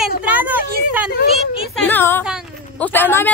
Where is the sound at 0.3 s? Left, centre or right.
Centre.